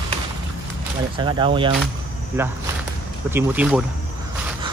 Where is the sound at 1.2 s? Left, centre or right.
Centre.